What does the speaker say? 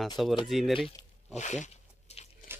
Sobor jineri. Okay.